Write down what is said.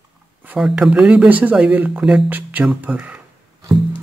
For temporary basis I will connect jumper.